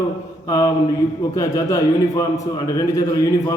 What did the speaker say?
ఒక జత యూనిఫామ్స్ అంటే 2 జతల యూనిఫామ్.